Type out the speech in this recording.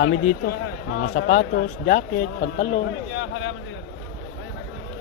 Kami dito, mga sapatos, jacket, pantalon.